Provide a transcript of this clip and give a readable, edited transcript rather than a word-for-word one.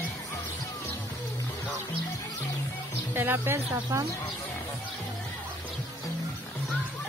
Elle appelle sa femme.